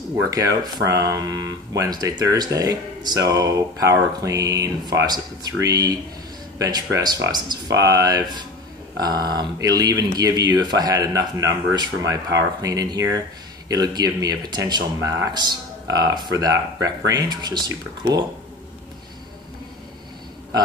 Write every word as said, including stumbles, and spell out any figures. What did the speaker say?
Workout from Wednesday, Thursday. So power clean, five sets of three, bench press, five sets of five. Um, it'll even give you, if I had enough numbers for my power clean in here, it'll give me a potential max uh, for that rep range, which is super cool.